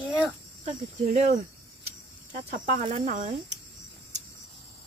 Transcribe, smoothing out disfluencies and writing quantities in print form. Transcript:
Cái cái chiều liu. Ta chập bao là nói.